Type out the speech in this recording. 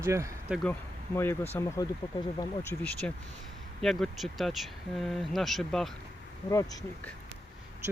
Tego mojego samochodu pokażę Wam oczywiście, jak odczytać na szybach rocznik. Czy